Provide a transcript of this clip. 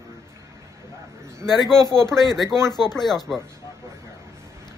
Now they're going for a play. They're going for a playoff spot.